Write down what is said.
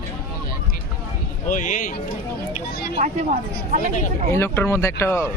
এই লোকটার মধ্যে একটা।